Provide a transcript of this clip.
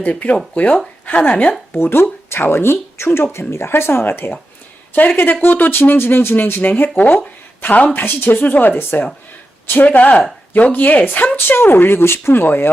될 필요 없고요. 하나면 모두 자원이 충족됩니다. 활성화가 돼요. 자, 이렇게 됐고 또 진행, 진행, 진행, 진행했고 다음 다시 제 순서가 됐어요. 제가 여기에 3층을 올리고 싶은 거예요.